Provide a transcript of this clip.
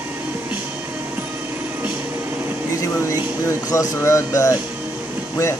Usually we would close the road, but we didn't.